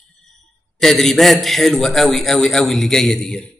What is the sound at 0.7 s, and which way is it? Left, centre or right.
A man's voice, centre.